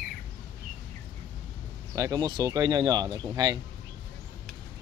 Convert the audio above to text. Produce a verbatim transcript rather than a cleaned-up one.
Đấy, có một số cây nhỏ nhỏ rồi cũng hay.